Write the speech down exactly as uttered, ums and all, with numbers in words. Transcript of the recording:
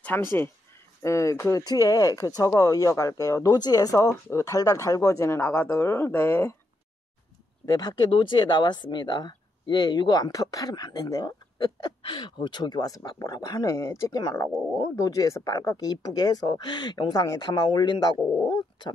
잠시 에, 그 뒤에 그 저거 이어갈게요. 노지에서 달달 달궈지는 아가들. 네. 네, 밖에 노지에 나왔습니다. 예, 이거 안 파, 팔으면 안 된대요. 어, 저기 와서 막 뭐라고 하네. 찍지 말라고. 노지에서 빨갛게 이쁘게 해서 영상에 담아 올린다고. 참.